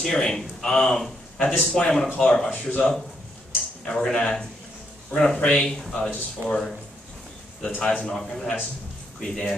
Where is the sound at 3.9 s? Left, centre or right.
Centre.